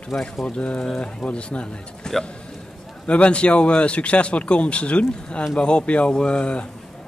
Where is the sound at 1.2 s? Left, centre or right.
Left.